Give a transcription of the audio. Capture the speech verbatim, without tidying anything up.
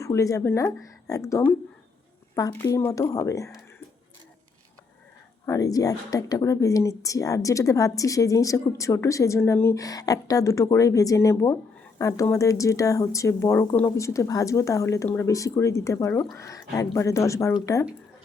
ফুলে যাবে না, একদম পাপড়ির মতো হবে। আর এই যে একটা একটা করে ভেজে নিচ্ছি। আর যেটাতে ভাজছি সেই জিনিসটা খুব ছোট, সেই জন্য আমি একটা দুটো করেই ভেজে নেব। আর তোমাদের যেটা হচ্ছে বড় কোনো কিছুতে ভাজবো তাহলে তোমরা বেশি করে দিতে পারো, একবারে দশ বারোটা।